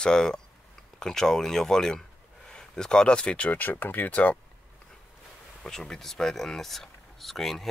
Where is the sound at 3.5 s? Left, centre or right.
Left.